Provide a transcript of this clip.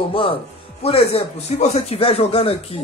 Mano, por exemplo, se você estiver jogando aqui.